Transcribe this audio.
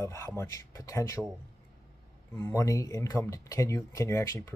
How much potential money income can you actually